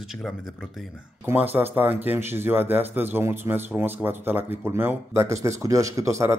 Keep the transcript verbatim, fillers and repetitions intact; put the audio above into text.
Zece grame de proteină. Cu masa asta încheiem și ziua de astăzi. Vă mulțumesc frumos că v-ați uitat la clipul meu. Dacă sunteți curioși cât o să arate